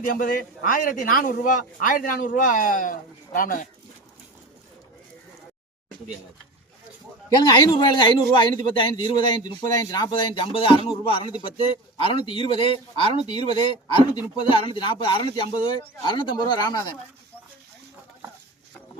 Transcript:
80, 1400 ரூபா, 1400 ரூபா ராமநாதன். கேளுங்க, 500 ரூபா கேளுங்க, 500 ரூபா, 510, 520, 530, 540, 550, 600 ரூபா, 610, 620, 620, 630, 640, 650, 650 ரூபா ராமநாதன்.